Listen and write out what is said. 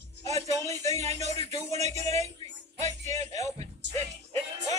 That's the only thing I know to do when I get angry. I can't help it. It's